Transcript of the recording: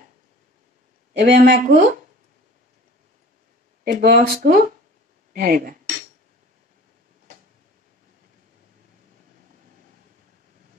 ଏବେ ଆମେ ଆକୁ ଏ ବକ୍ସକୁ ଢାଳିବା।